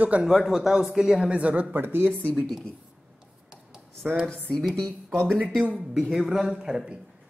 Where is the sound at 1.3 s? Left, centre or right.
Right.